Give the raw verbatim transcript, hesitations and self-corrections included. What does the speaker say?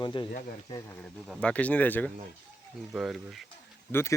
कोणत्या? या घरच्या आहे सगळ्या दुधाला. बाकीचे नाही द्यायचे का? नाही. बरं बरं. दूध किती?